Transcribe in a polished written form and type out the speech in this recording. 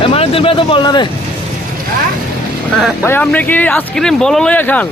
মানে দিন তো বল না রে ভাই, আপনি কি আইসক্রিম বলো লইয়া খান?